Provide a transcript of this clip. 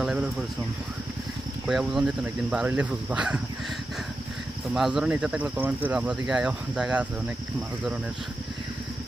লেভেলের পরিশ্রম, কয়া বুঝান যেত না, একদিন বার হইলে বুঝবা। তো মাছ ধরার ইচ্ছা থাকলে কমেন্ট করে, আমরা দিকে আয়, জায়গা আছে অনেক মাছ ধরনের।